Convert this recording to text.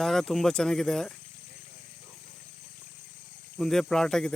ಜಾಗ ತುಂಬ ಚೆನ್ನಾಗಿದೆ. ಒಂದೇ ಪ್ಲಾಟ್ ಆಗಿದೆ.